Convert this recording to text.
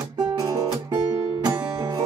(no speech)